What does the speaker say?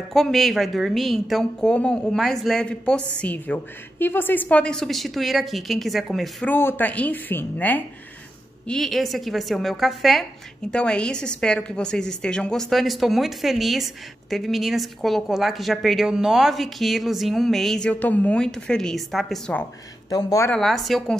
Comer e vai dormir, então comam o mais leve possível. E vocês podem substituir aqui, quem quiser comer fruta, enfim, né? E esse aqui vai ser o meu café. Então é isso, espero que vocês estejam gostando. Estou muito feliz. Teve meninas que colocou lá que já perdeu 9 quilos em um mês e eu tô muito feliz, tá, pessoal? Então bora lá, se eu